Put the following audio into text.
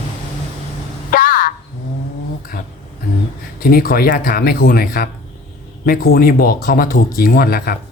จ้า อ๋อครับ ทีนี้ขออนุญาตถามแม่ครูหน่อยครับ แม่ครูนี่บอกเขามาถูกกี่งวดแล้วครับ